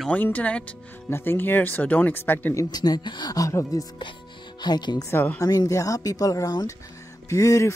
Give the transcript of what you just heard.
No internet, nothing here, so don't expect an internet out of this hiking. So, I mean, there are people around. Beautiful.